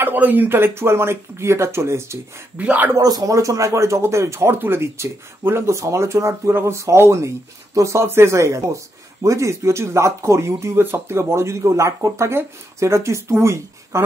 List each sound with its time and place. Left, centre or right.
0.0 s speech: right
2.5 s speech: right
3.0 s speech: right